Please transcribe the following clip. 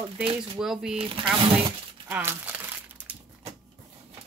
These will be probably